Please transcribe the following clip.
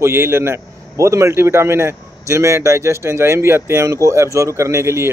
यही लेना है। बहुत मल्टीविटामिन है जिनमें डाइजेस्ट एंजाइम भी आते हैं उनको एब्जॉर्ब करने के लिए।